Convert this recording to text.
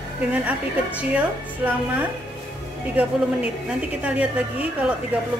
Dengan api kecil selama 30 menit. Nanti kita lihat lagi kalau 30